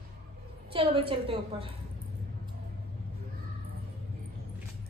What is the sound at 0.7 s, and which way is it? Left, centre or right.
Speech, centre.